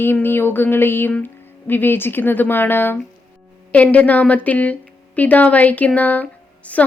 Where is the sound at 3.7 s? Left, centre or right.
Left.